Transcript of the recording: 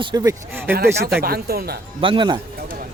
বেশি থাকবে। ভাঙতো না। ভাঙবে না।